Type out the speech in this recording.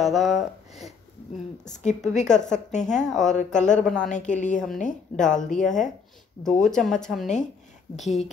ज़्यादा स्किप भी कर सकते हैं। और कलर बनाने के लिए हमने डाल दिया है। 2 चम्मच हमने घी।